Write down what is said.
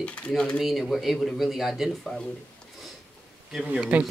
You know what I mean? And we're able to really identify with it. Given your music.